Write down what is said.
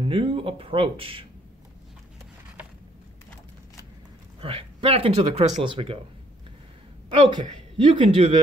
New approach. All right, back into the chrysalis we go. Okay, you can do this.